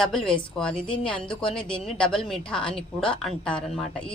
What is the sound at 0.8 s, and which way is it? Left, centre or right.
Speech, centre.